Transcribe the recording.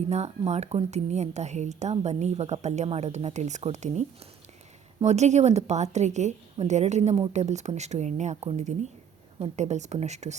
ದಿನ ಮಾಡ್ಕೊಂಡು ತಿನ್ನಿ ಅಂತ ಹೇಳ್ತಾ ಬನ್ನಿ ಇವಾಗ ಪಲ್ಯ ಮಾಡೋದನ್ನು ತಿಳಿಸ್ಕೊಡ್ತೀನಿ. ಮೊದಲಿಗೆ ಒಂದು ಪಾತ್ರೆಗೆ ಒಂದು 2ರಿಂದ 3 ಟೇಬಲ್ ಸ್ಪೂನಷ್ಟು ಎಣ್ಣೆ ಹಾಕ್ಕೊಂಡಿದ್ದೀನಿ. 1 ಟೇಬಲ್ ಸ್ಪೂನಷ್ಟು.